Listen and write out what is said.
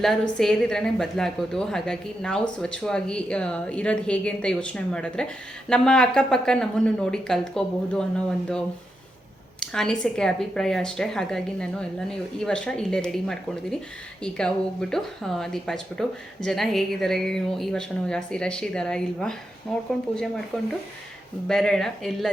ಎಲ್ಲರೂ ಸೇರಿದ್ರೇ ಬದಲಾಗೋದು. ಹಾಗಾಗಿ ನಾವು ಸ್ವಚ್ಛವಾಗಿ ಇರೋದು ಹೇಗೆ ಅಂತ ಯೋಚನೆ ಮಾಡಿದ್ರೆ ನಮ್ಮ ಅಕ್ಕಪಕ್ಕ ನಮ್ಮನ್ನು ನೋಡಿ ಕಲ್ತ್ಕೋಬಹುದು ಅನ್ನೋ ಒಂದು ಅನಿಸಿಕೆ, ಅಭಿಪ್ರಾಯ ಅಷ್ಟೇ. ಹಾಗಾಗಿ ನಾನು ಎಲ್ಲನೂ ಈ ವರ್ಷ ಇಲ್ಲೇ ರೆಡಿ ಮಾಡ್ಕೊಂಡಿದ್ದೀನಿ. ಈಗ ಹೋಗ್ಬಿಟ್ಟು ದೀಪ ಹಚ್ಬಿಟ್ಟು ಜನ ಹೇಗಿದ್ದಾರೆ, ಏನು ಈ ವರ್ಷವೂ ಜಾಸ್ತಿ ರಶ್ ಇದ್ದಾರಾ ಇಲ್ವಾ ನೋಡ್ಕೊಂಡು ಪೂಜೆ ಮಾಡಿಕೊಂಡು ಬರೋಣ ಎಲ್ಲ.